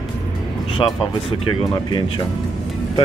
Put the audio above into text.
Szafa wysokiego napięcia.